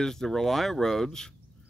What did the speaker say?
Is the ReliaRoads.